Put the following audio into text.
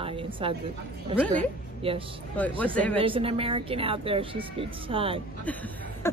Inside the restaurant. Really? Yes. She said, What they "There's an American out there. She speaks Thai."